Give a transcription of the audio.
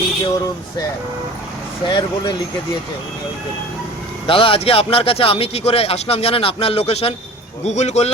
DJ অরুণ sir, sir বলে লিখে দিয়েছে উনি ওই ব্যক্তি। দাদা, আজকে আপনার কাছে আমি কি করে আসলাম জানেন? আপনার লোকেশন গুগল করলাম।